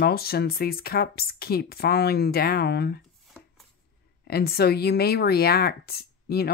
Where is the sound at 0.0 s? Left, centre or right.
Left.